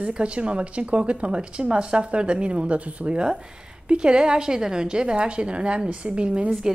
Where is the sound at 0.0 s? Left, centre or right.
Right.